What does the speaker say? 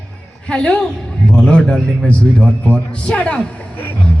Hello. বলো darling, my sweet hotpot. Shut up.